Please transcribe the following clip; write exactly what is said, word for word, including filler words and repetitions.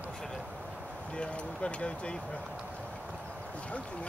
Pushing it. Yeah, we've got to go deeper. I'm hoping.